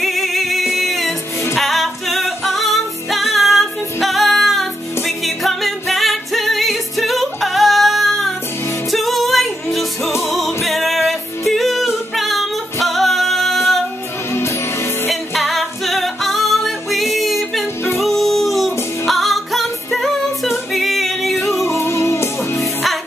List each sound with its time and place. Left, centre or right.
0.0 s music: centre
15.0 s music: centre
21.5 s music: left